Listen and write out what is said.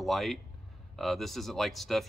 Light. This isn't like stuff